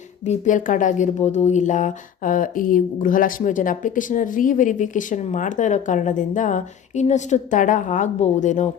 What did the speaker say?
BPL card ಆಗಿರ್ಬೋದು, ಇಲ್ಲ ಈ ಗೃಹಲಕ್ಷ್ಮಿ ಯೋಜನೆ ಅಪ್ಲಿಕೇಶನ್ ರೀವೆರಿಫಿಕೇಷನ್ ಮಾಡ್ತಾ ಇರೋ ಕಾರಣದಿಂದ ಇನ್ನಷ್ಟು ತಡ ಆಗ್ಬಹುದೇನೋ.